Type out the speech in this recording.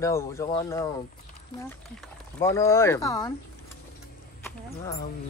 Đâu cho Bon đâu. Bon ơi. Còn.